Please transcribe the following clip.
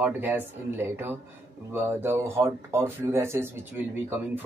Hot gas inlet. The hot or flue gases which will be coming.